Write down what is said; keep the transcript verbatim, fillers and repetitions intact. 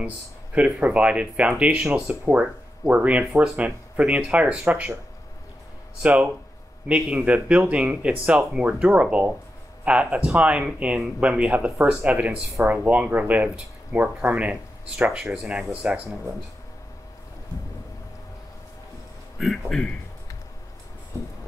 Could have provided foundational support or reinforcement for the entire structure. So making the building itself more durable at a time in when we have the first evidence for longer-lived, more permanent structures in Anglo-Saxon England.